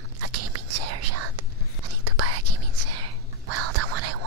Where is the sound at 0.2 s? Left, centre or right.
Right.